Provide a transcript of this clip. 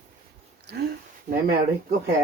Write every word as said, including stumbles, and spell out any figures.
ไหนแมวดิก็แพ้